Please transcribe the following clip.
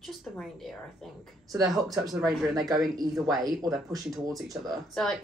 Just the reindeer, I think. So they're hooked up to the reindeer and they're going either way, or they're pushing towards each other. So like.